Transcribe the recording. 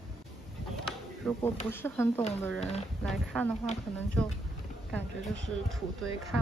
如果不是很懂的人来看的话，可能就感觉就是土堆，看。